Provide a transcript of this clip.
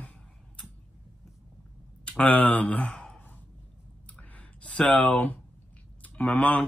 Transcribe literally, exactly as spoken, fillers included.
Um, so my mom